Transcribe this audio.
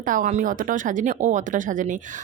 তাও আমি অতটাও সাজিনি, ও অতটা সাজেনি।